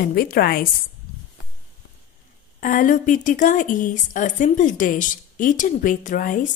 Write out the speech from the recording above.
With rice. Aloo Pitika is a simple dish eaten with rice.